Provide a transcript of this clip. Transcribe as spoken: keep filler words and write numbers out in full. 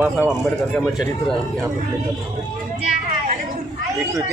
बाबा साहब अम्बेडकर का मैं चरित्र यहाँ पर प्ले कर रहा हूँ। एक तो।